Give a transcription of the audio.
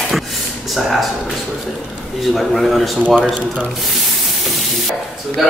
It's a hassle, but it's worth it. You just like run it under some water sometimes. So we got